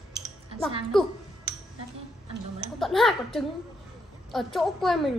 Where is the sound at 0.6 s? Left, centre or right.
Centre.